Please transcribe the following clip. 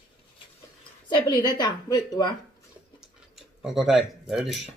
แซ่บอีหลีได้จ้ะไม่ได้ตัว Hongkong Thai. There it is.